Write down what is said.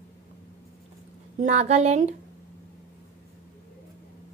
Nagaland.